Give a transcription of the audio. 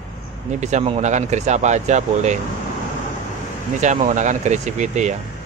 Ini bisa menggunakan grease apa aja boleh. Ini saya menggunakan grease CVT ya.